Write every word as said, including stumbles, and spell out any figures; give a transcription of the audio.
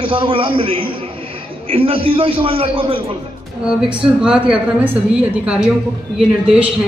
किसानों को लाभ मिलेगी। इन चीज़ों ही समझ रखो बिल्कुल। विकसित भारत यात्रा में सभी अधिकारियों को ये निर्देश हैं।